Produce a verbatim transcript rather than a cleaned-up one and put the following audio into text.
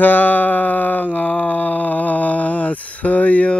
상아 서여.